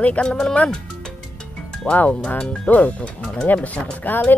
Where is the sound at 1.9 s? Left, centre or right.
Left.